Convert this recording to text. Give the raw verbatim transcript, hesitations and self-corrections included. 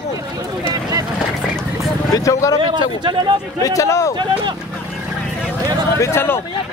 पीछे करो, पीछे को, पीछे लो, पीछे लो।